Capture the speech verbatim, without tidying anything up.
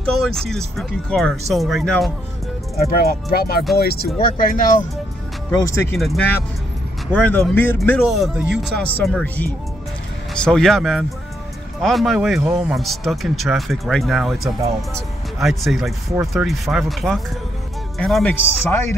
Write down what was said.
Go and see this freaking car. So right now, I brought, brought my boys to work right now. Bro's taking a nap. We're in the mid middle of the Utah summer heat. So yeah, man, on my way home, I'm stuck in traffic right now. It's about, I'd say like four thirty, five o'clock. And I'm excited.